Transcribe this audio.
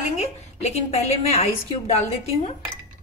लेंगे, लेकिन पहले मैं आइस क्यूब डाल देती हूँ।